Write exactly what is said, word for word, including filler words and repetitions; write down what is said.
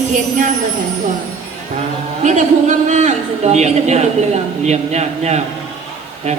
เพชรงามมาแสนกว่า มีแต่ผู้งามๆสุดดอกมีแต่ผู้เหลื่อม เรียมยากยากนะ